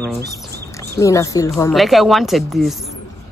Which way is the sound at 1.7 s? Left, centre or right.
Centre.